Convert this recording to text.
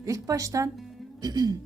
İlk baştan.